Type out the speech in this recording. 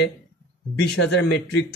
20,000 metric.